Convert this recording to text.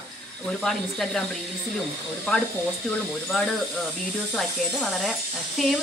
ഒരുപാട് ഇൻസ്റ്റാഗ്രാം റീൽസിലും ഒരുപാട് പോസ്റ്റുകളും ഒരുപാട് വീഡിയോസും ആക്കിയായിട്ട് വളരെ ഫേമസ്.